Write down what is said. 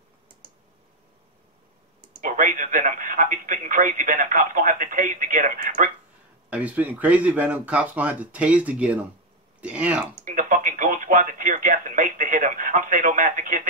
With razors in them. I be spitting crazy venom. Cops gon' have to tase to get him. I be spitting crazy venom. Cops gonna have to tase to get him. Damn. Bring the fucking goon squad, the tear gas and mace to hit him. I'm sadomasochist.